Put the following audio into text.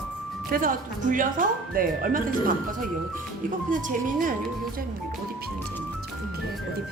그래서 굴려서 네, 얼마든지 바꿔서 이용. 이거 그냥 재미는 요 재미, 옷 입히는 재미죠. 이렇게 옷.